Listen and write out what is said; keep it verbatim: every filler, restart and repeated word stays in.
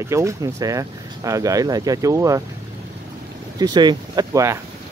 Chú sẽ à, gửi lại cho chú chú Xuyên ít quà.